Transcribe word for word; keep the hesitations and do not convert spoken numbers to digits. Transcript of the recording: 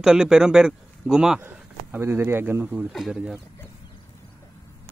तल्ली पैरों पैर घुमा। अबे तो इधर ही आगे इधर जा।